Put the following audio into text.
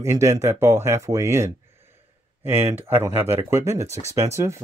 Indent that ball halfway in. And I don't have that equipment. It's expensive.